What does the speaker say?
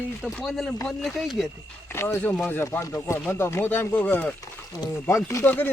તો ફોન એટલે ફોન એટલે કઈ ગયા હતી. હવે શું મળશે ભાગ તો કોઈ મને તો હું તો એમ કહું કે ભાગ છૂટો કરી.